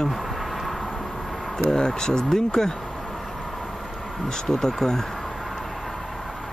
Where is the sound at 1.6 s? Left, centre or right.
Centre.